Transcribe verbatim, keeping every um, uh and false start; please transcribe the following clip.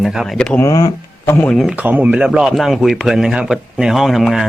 นะครับเดี๋ยวผมต้องหมุนขอหมุนไปรอบๆนั่งคุยเพลินนะครับในห้องทำงาน